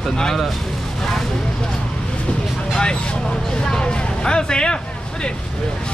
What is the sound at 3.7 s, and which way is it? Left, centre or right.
Speech, left.